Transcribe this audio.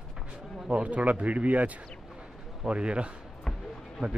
और थोड़ा भीड़ भी है आज। और ये रहा।